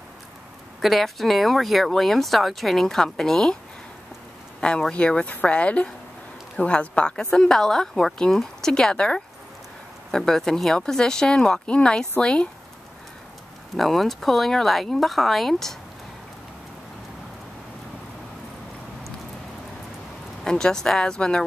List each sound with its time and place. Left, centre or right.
0.7 s speech: centre
4.6 s a woman's voice: centre
13.7 s speech: centre
20.4 s speech: centre